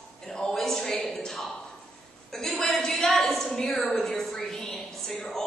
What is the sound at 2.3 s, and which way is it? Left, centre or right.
A woman's voice, centre.